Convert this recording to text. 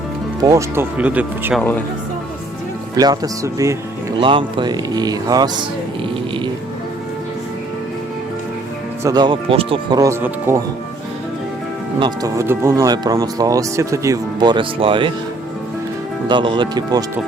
Поштовх, люди почали купляти собі і лампи, і газ, і це дало поштовх розвитку нафтовидобувної промисловості тоді в Бориславі. Дало великий поштовх.